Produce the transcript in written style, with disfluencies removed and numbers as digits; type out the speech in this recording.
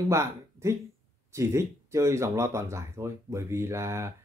Những bạn chỉ thích chơi dòng loa toàn dải thôi, bởi vì là.